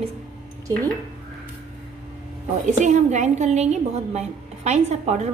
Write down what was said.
चीनी और इसे हम ग्राइंड कर लेंगे, बहुत फाइन सा पाउडर।